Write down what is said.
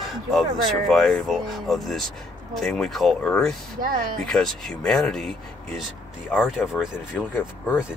of the survival of this thing we call Earth. Yeah. Because humanity is the art of Earth, and if you look at Earth,